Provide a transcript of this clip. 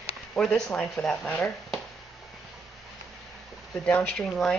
Or this line for that matter. The downstream line.